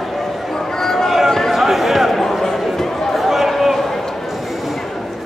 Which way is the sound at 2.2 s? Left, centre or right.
Centre.